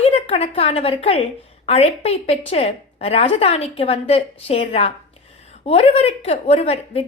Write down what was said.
ஆயிரக்கணக்கானவர்கள் அழைப்பை பெற்று ராஜதானிக்கு வந்து சேர்றா. ஒருவருக்கு ஒருவர்.